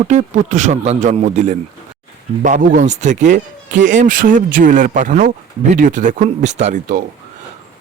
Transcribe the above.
পুত্র সন্তান জন্ম দিলেন। বাবুগঞ্জ থেকে KM Soheb জুয়েলের পাঠানো ভিডিওতে দেখুন বিস্তারিত।